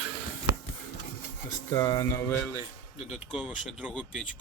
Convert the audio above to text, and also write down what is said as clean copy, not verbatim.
Встановили додатково ще другу печку.